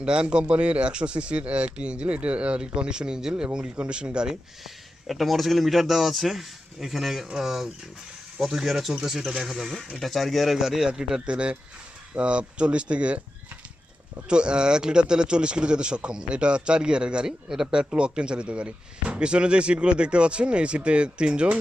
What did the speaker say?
ডায়ান কোম্পানির 100 সিসির একটি ইঞ্জিন, এটা রিকন্ডিশন ইঞ্জিন এবং রিকন্ডিশন গাড়ি। একটা মোটরসাইকেলের মিটার দেওয়া আছে এখানে, কত গিয়ারে চলতেছে এটা দেখা যাবে। এটা 4 গিয়ারের গাড়ি, 1 লিটার তেলে 40 থেকে 1 লিটার তেলে 40 কিলো যেতে সক্ষম। এটা 4 গিয়ারের গাড়ি, এটা পেট্রোল অকটেন চালিত গাড়ি। পিছনে যে সিটগুলো দেখতে পাচ্ছেন, এই সিটে তিনজন।